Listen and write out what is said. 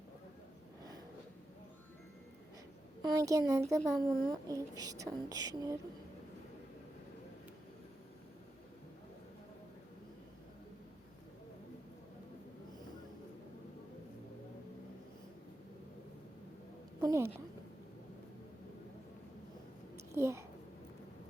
Ama genelde ben bunu yakıştığını düşünüyorum. Bu ne lan? Ye.